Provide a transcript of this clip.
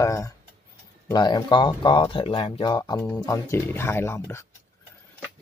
là em có thể làm cho anh chị hài lòng được.